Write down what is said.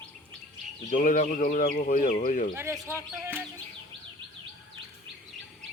জলে রাখো, জলে রাখো, হয়ে যাবে, হয়ে যাবে। আরে শক্ত হয়ে গেছে।